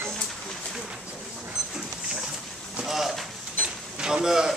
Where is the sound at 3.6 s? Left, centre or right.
Centre.